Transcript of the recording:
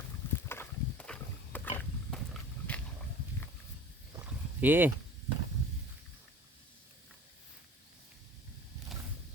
โอเค